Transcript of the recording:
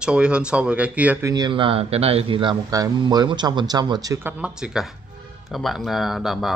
Trôi hơn so với cái kia, tuy nhiên là cái này thì là một cái mới 100% và chưa cắt mắt gì cả. Các bạn đảm bảo.